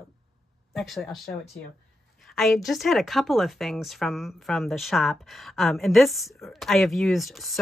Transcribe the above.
Actually, I'll show it to you. I just had a couple of things from the shop, and this I have used